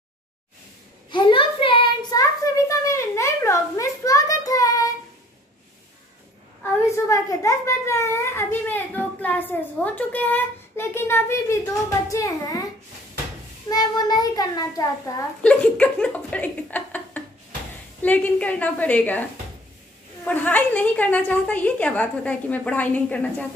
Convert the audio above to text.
Hello friends, आप सभी का मेरे नए ब्लॉग में स्वागत है। अभी सुबह के 10 बज रहे हैं। अभी मेरे 2 क्लासेस हो चुके हैं, लेकिन अभी भी 2 बचे हैं। मैं वो नहीं करना चाहता। लेकिन करना पड़ेगा, लेकिन करना पड़ेगा। पढ़ाई नहीं करना चाहता, ये क्या बात होता है कि मैं पढ़ाई नहीं करना चाहता।